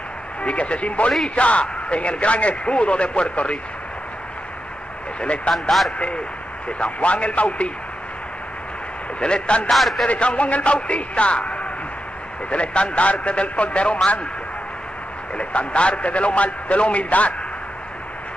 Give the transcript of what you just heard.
Y que se simboliza en el gran escudo de Puerto Rico. Es el estandarte de San Juan el Bautista. Es el estandarte de San Juan el Bautista. Es el estandarte del Cordero Manso. El estandarte de la humildad.